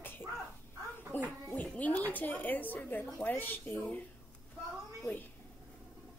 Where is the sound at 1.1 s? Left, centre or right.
Left.